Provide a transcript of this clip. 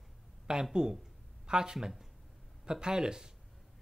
Bamboo, parchment, papyrus.